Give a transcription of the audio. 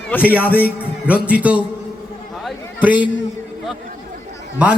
সেই আবেগ রঞ্জিত প্রেম।